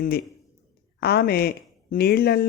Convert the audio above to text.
ఆమె నీళ్ళల్లో.